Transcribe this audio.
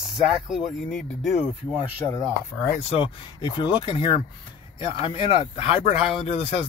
Exactly what you need to do if you want to shut it off. All right, so if you're looking here, I'm in a hybrid Highlander. This has